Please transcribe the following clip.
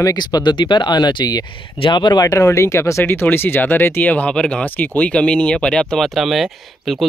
हमें किस पद्धति पर आना चाहिए। जहाँ पर water holding capacity थोड़ी सी ज़्यादा रहती है वहाँ पर घास की कोई कमी नहीं है, पर्याप्त मात्रा में है, बिल्कुल।